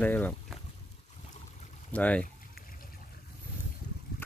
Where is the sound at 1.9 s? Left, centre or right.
Centre.